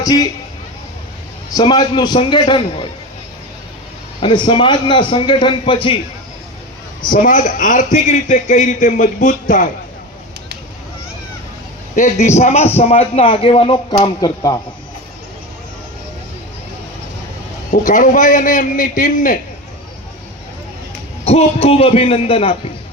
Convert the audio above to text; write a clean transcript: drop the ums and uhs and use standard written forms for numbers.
પછી સમાજનું સંગઠન હોય અને સમાજના સંગઠન પછી સમાજ આર્થિક રીતે કઈ રીતે મજબૂત થાય એ દિશામાં સમાજના આગેવાનો કામ કરતા હોય. હું કાળુભાઈ અને એમની ટીમને ખૂબ ખૂબ અભિનંદન આપીશ.